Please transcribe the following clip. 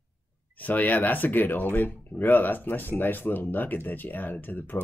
So yeah, that's a good omen. Real, that's a nice little nugget that you added to the